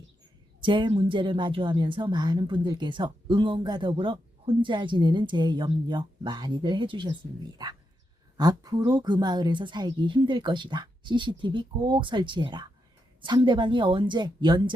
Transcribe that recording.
제 문제를 마주하면서 많은 분들께서 응원과 더불어 혼자 지내는 제 염려 많이들 해주셨습니다. 앞으로 그 마을에서 살기 힘들 것이다. CCTV 꼭 설치해라. 상대방이 언제 연장